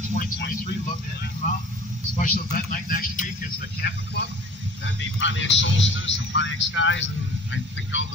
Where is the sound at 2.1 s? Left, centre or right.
Left.